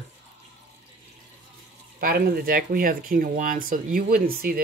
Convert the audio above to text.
Bottom of the deck, we have the King of Wands. So you wouldn't see